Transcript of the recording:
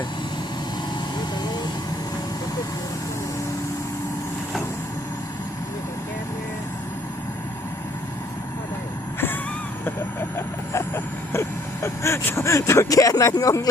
เถ้าแก่นั่งงง